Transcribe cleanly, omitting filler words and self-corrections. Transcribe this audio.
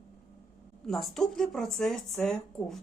Наступний процес – це ковтун.